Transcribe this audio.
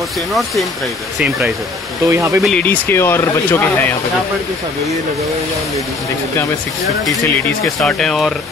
Same और same price है। Same price है। तो यहाँ पे भी लेडीज़ के और बच्चों के हैं। यहाँ पे भी। यहाँ पर भी सब ये लगा हुआ है, यहाँ लेडीज। देख सकते हैं यहाँ पे 650 से लेडीज़ के स्टार्ट हैं और।